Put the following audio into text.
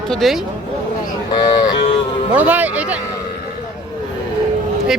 তো দেই বড় ভাই, এটা এই।